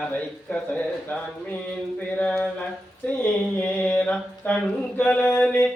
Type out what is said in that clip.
அரைக்கச தான் மீன் பிறல செய்யேரா தன்கலனே.